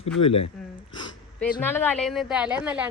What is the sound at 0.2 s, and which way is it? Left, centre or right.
Speech, left.